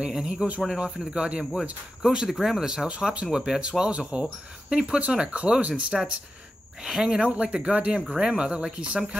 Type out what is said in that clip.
And he goes running off into the goddamn woods, goes to the grandmother's house, hops into a bed, swallows a hole, then he puts on her clothes and starts hanging out like the goddamn grandmother, like he's some kind